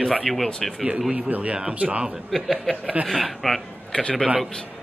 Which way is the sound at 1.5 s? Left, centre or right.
Right.